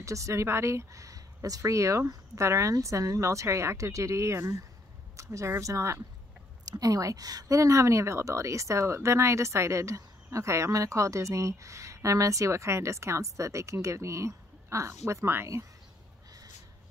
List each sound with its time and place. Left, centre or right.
0.0 s speech: right